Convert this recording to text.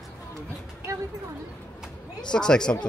Yeah, we can go in. This looks like something.